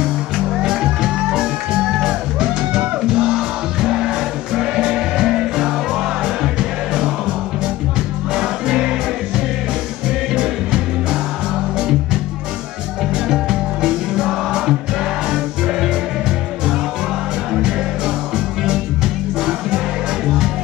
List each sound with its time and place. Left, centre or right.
0.6 s music: centre
8.4 s music: centre
10.3 s music: centre
13.1 s music: centre
17.6 s music: centre